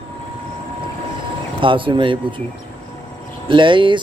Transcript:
आपसे मैं ये पूछूं, लैस।